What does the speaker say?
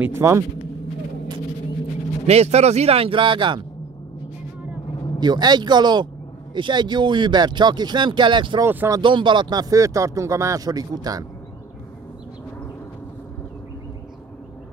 Itt van. Nézted az irány, drágám? Jó, egy galó és egy jó über csak, és nem kell extra hosszan, a domb alatt már föltartunk a második után.